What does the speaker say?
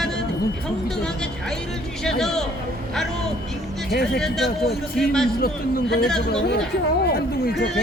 평등하게 자유를 주셔서 바로 미국에 잘 산다고 개새끼가 저 이렇게 지인 물어 뜯는 거예요, 말씀을 하더라는 저거. 겁니다. 한동훈이 저.